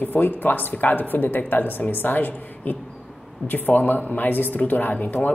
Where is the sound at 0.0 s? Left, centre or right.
Left.